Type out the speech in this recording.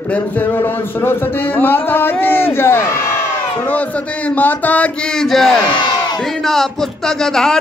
प्रेम से बोलो सरस्वती माता की जय, सरस्वती माता की जय। बीना पुस्तक धार।